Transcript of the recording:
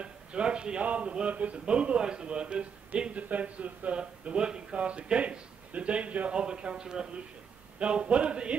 To actually arm the workers and mobilize the workers in defense of the working class against the danger of a counter-revolution. Now, one of the